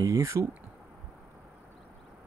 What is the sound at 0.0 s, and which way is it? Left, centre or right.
Speech, right.